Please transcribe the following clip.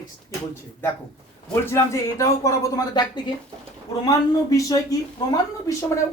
কি বলছে দেখো, বলছিলাম যে এটাও করাবো তোমাদের ডাক থেকে। প্রমাণ্য বিষয় কি? প্রমাণ্য বিষয় মানে।